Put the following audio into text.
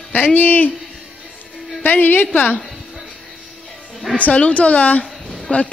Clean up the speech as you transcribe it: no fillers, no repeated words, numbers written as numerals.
Penny, Penny, vieni qua. Un saluto da qualche.